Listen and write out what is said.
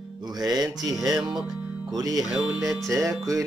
وها انتي همك كليها ولا تاكل.